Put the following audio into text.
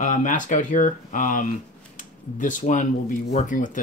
Mask out here. This one will be working with the